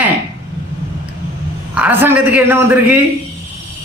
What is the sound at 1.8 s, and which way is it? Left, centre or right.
A woman's voice, centre.